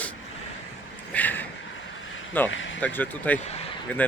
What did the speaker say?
No, także tutaj generalnie.